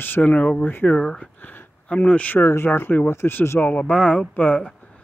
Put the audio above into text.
Center over here. I'm not sure exactly what this is all about, but